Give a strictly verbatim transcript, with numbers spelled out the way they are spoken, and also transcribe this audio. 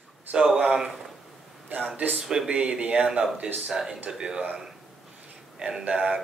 So um, uh, this will be the end of this uh, interview, um, and uh,